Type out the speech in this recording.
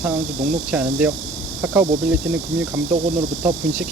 상황도 녹록치 않은데요. 카카오 모빌리티는 금융감독원으로부터 분식.